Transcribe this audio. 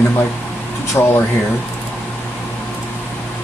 My controller here.